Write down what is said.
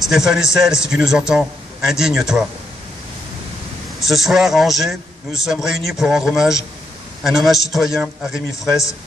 Stéphane Hessel, si tu nous entends, indigne-toi. Ce soir, à Angers, nous nous sommes réunis pour rendre hommage, un hommage citoyen à Rémi Fraisse,